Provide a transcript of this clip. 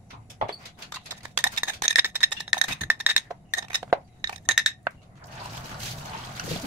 (no speech)